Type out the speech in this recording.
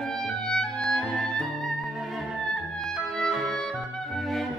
(no speech)